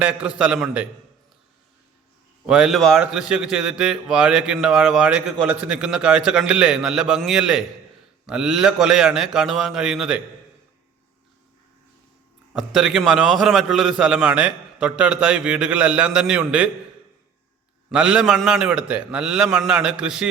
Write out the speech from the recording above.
Acre സ്ഥലമുണ്ട്. വയലിൽ വാഴ കൃഷിയൊക്കെ ചെയ്തിട്ട് വാഴയൊക്കെ ഉണ്ട്. വാഴയൊക്കെ കൊലച്ച് നിൽക്കുന്ന കാഴ്ച കണ്ടില്ലേ? നല്ല ഭംഗിയല്ലേ? നല്ല കൊലയാണ് കാണുവാൻ കഴിയുന്നത്. അത്രയ്ക്ക് മനോഹരമായിട്ടുള്ളൊരു സ്ഥലമാണ്. തൊട്ടടുത്തായി വീടുകളെല്ലാം തന്നെയുണ്ട്. നല്ല മണ്ണാണ് ഇവിടുത്തെ, നല്ല മണ്ണാണ്. കൃഷി.